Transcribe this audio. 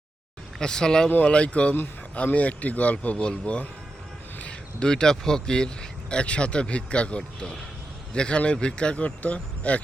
আসসালামু আলাইকুম। আমি একটি গল্প বলবো। দুইটা ফকির একসাথে ভিক্ষা করত। যেখানে ভিক্ষা করত এক।